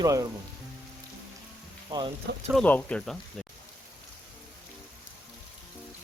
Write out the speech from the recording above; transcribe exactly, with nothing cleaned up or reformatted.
이리 와요, 여러분. 아, 트, 틀어 놓아볼게요, 일단. 네.